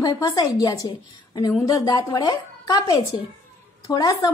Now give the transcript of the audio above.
ફસાઈ ગયા છે અને ઉંદર દાંત વડે કાપે છે. થોડા સમય.